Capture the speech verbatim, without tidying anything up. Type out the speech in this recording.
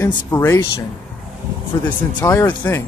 Inspiration for this entire thing.